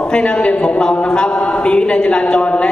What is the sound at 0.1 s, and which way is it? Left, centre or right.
A man's voice, centre.